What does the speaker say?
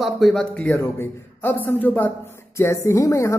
आपको ये बात क्लियर हो गई। अब समझो बात, जैसे ही मैं यहाँ